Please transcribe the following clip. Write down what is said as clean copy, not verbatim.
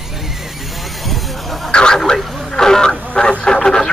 Currently, 4 minutes into this.